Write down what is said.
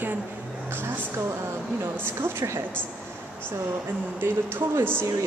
Again, classical, sculpture heads. So, and they look totally serious.